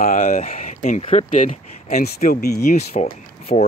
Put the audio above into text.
encrypted and still be useful for